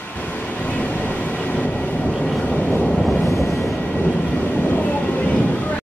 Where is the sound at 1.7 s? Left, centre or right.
Centre.